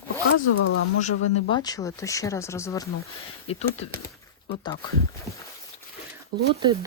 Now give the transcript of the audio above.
Показувала, може, ви не бачили, то ще раз розверну. І тут отак. Лоти.